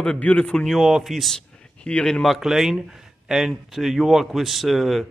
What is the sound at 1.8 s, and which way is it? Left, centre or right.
Speech, centre.